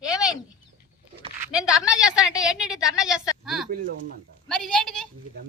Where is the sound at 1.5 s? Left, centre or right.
Centre.